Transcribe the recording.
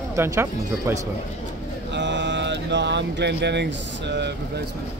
Dan Chapman's replacement? No, I'm Glendenning's replacement.